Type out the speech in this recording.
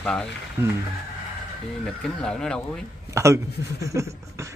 Lại. Ừ. Thì nịt kính lại nó đâu có biết. Ừ.